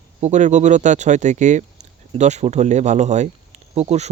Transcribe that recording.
পুকুরের গভীরতা 6 থেকে 10 ফুট হলে ভালো হয়। পুকুর।